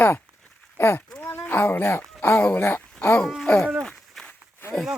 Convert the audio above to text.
เอาแล้ว เอาแล้ว เอา เออ